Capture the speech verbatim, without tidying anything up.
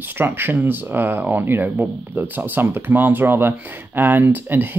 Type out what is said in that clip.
Instructions uh, on, you know, what, some of the commands rather, and and.